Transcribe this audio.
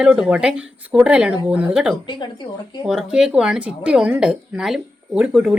പോട്ടെ, സ്കൂട്ടറിലാണ് പോകുന്നത് കേട്ടോ. ഉറക്കിയേക്കുവാണ്, ചിട്ടിയുണ്ട്, എന്നാലും ഓടിപ്പോയിട്ട്.